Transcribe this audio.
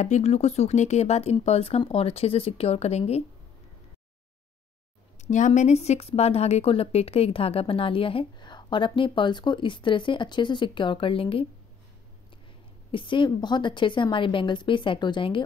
Fabric glue को सूखने के बाद इन पर्ल्स का हम और अच्छे से सिक्योर करेंगे। यहाँ मैंने 6 बार धागे को लपेट कर एक धागा बना लिया है और अपने पर्ल्स को इस तरह से अच्छे से सिक्योर कर लेंगे। इससे बहुत अच्छे से हमारे बैंगल्स पे सेट हो जाएंगे।